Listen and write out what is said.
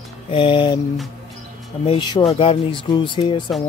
And I made sure I got in these grooves here so I